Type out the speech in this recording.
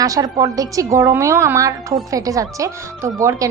আসার পর দেখছি গরমেও আমার ঠোঁট ফেটে যাচ্ছে। তো বর।